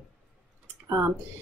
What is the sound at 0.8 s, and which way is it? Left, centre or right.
Speech, right.